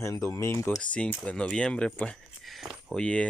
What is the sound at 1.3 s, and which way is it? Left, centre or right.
Speech, centre.